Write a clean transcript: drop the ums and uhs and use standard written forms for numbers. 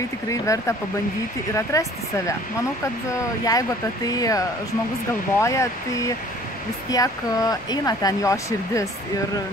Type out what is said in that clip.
Tikrai verta pabandyti ir atrasti save. Manau, kad jeigu apie tai žmogus galvoja, tai vis tiek eina ten jo širdis ir.